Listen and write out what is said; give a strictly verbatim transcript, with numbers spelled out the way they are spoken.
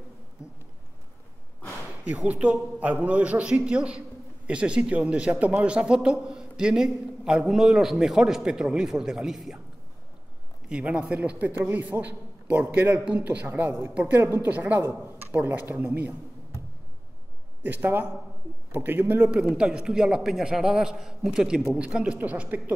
Y justo alguno de esos sitios, ese sitio donde se ha tomado esa foto, tiene alguno de los mejores petroglifos de Galicia. Y van a hacer los petroglifos porque era el punto sagrado. ¿Y por qué era el punto sagrado? Por la astronomía. Estaba, porque yo me lo he preguntado, yo he estudiado las peñas sagradas mucho tiempo, buscando estos aspectos.